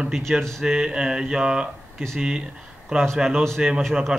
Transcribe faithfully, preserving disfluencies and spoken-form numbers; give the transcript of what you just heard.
Teacher से या किसी क्लास फेलो से मशवरा कर।